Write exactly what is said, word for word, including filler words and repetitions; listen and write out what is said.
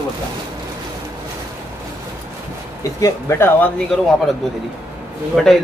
इसके बेटा आवाज़ नहीं करो, वहाँ पर रख दो दीदी बेटा।